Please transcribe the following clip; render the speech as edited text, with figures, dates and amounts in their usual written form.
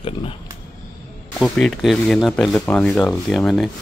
करना है। कोकोपीट के लिए ना पहले पानी डाल दिया मैंने।